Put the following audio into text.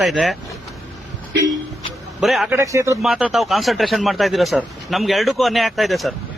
ಇದೆ. ಬರೀ ಆ ಕಡೆ ಕ್ಷೇತ್ರದ ಮಾತ್ರ ತಾವು ಕಾನ್ಸಂಟ್ರೇಷನ್ ಮಾಡ್ತಾ ಇದ್ದೀರಾ ಸರ್. ನಮ್ಗೆ ಎರಡಕ್ಕೂ ಅನ್ಯಾಯ ಆಗ್ತಾ ಇದೆ ಸರ್.